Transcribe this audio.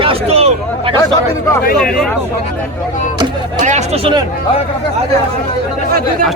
800 শোনেন।